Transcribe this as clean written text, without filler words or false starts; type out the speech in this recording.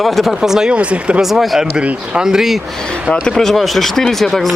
Давай тепер познайомимося, як тебе звати? Андрій. Андрій, а ти проживаєш в Решетилівці, я так.